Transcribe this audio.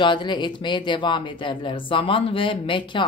Mücadele etmeye devam ederler. Zaman ve mekan.